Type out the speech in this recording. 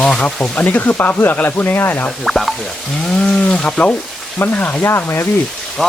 อ๋อครับผม อันนี้ก็คือปลาเผือกอะไรพูดง่ายๆแล้ว ก็คือปลาเผือก อืมครับแล้วมันหายากไหมครับพี่ ก็